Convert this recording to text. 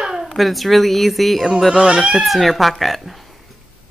But it's really easy and little and it fits in your pocket.